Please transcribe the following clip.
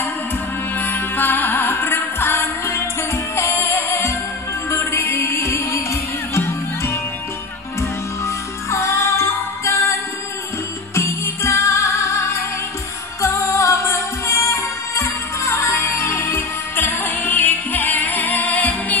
ฝากรำพันถึงเพชรบุรี พบกัน ปีกลายก็เมืองเพชรนั้นไกล ไกลแค่